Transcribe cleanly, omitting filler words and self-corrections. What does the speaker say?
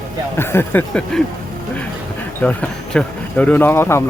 เดี๋ยวดูน้องเขาทำ